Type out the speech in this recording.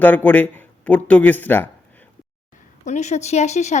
উদ্ধার করে পর্তুগিজরা। 1986 সালে।